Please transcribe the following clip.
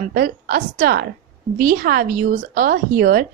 A star. We have used a here.